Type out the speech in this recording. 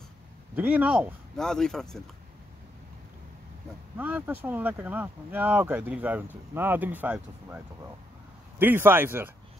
3,5. Nou, 3,25. Ja. Nou, hij heeft best wel een lekkere nasmaak. Ja, oké, 3,25. Nou, 3,50 voor mij toch wel. 3,50.